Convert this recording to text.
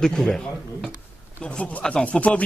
De couvert. Donc, attends, faut pas oublier.